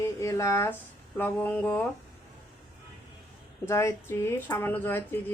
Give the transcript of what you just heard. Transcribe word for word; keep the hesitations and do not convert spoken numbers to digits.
এলাচ, লবঙ্গ, জয়ত্রী, সামান্য জয়ত্রী দিয়ে।